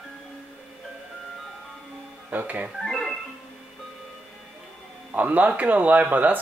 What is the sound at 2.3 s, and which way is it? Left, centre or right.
Music, right.